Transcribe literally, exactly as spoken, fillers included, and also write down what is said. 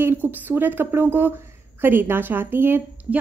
इन खूबसूरत कपड़ों को ख़रीदना चाहती हैं या।